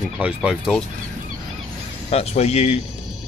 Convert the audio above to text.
And close both doors. That's where you